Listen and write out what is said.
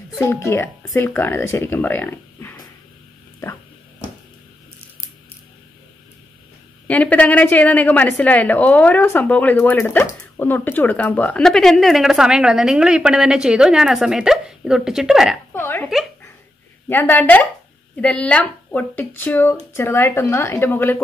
സിൽക്കാണിത് ശരിക്കും പറയുകയാണെങ്കിൽ. ഞാനിപ്പോൾ ഇതങ്ങനെ ചെയ്യുന്നത് നിങ്ങൾക്ക് മനസ്സിലായല്ലോ. ഓരോ സംഭവങ്ങളും ഇതുപോലെ എടുത്ത് ഒന്ന് ഒട്ടിച്ചു കൊടുക്കാൻ പോവാ. എന്നാൽ പിന്നെ എന്ത് നിങ്ങളുടെ സമയം കളയുന്നത്? നിങ്ങൾ ഈ പണി തന്നെ ചെയ്തു, ഞാൻ ആ സമയത്ത് ഇത് ഒട്ടിച്ചിട്ട് വരാം. ഓക്കെ, ഞാൻ താണ്ട് ഇതെല്ലാം ഒട്ടിച്ചു. ചെറുതായിട്ടൊന്ന് അതിന്റെ മുകളിൽ.